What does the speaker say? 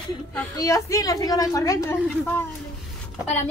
Y yo sí le sigo la corriente. Para mí.